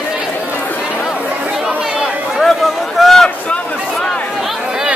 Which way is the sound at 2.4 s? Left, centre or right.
Centre.